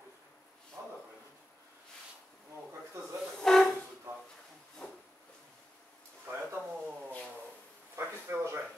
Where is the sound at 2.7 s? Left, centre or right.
Right.